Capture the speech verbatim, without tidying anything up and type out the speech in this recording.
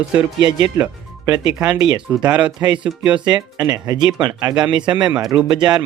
નવસો રૂપિયા જેટલો પ્રતિ ખાંડીએ સુધારો થઈ ચૂક્યો છે અને હજી પણ આગામી સમયમાં રૂ બજારમાં.